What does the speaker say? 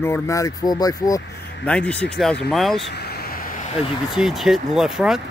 Automatic 4x4, 96,000 miles. As you can see, it's hitting the left front.